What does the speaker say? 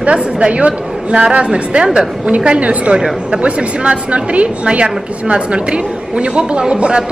Всегда создает на разных стендах уникальную историю. Допустим, 1703, на ярмарке 1703 у него была лаборатория.